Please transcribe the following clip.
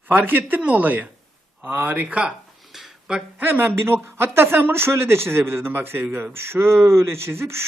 Fark ettin mi olayı? Harika. Bak hemen bir nokta. Hatta sen bunu şöyle de çizebilirdin bak sevgili arkadaşım. Şöyle çizip.